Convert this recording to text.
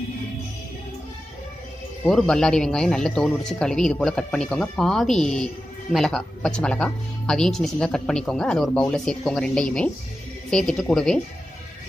ஒரு பல்லாரி வெங்காயம் நல்ல தோல் உரித்து கழுவி இது போல் கட் பண்ணிக்கோங்க. பாதி மிளகா, பச்சை மிளகா, அதையும் சின்ன சின்னதாக கட் பண்ணிக்கோங்க. அதை ஒரு பவுலில் சேர்த்துக்கோங்க. ரெண்டையுமே சேர்த்துட்டு கூடவே